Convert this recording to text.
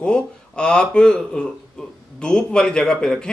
को आप धूप वाली जगह पे रखें।